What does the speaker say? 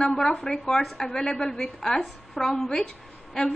Number of records available with us from which every